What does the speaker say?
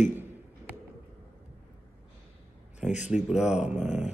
Can't sleep at all, man.